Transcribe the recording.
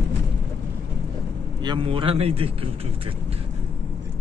या मोरा नहीं देख के उठे।